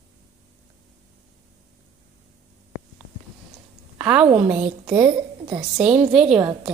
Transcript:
I will make the same video.